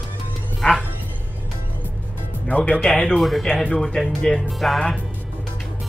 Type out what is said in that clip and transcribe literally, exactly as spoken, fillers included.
อ่ะ เดี๋ยวเดี๋ยวแกะให้ดูเดี๋ยวแกะให้ดูใจเย็นจ้า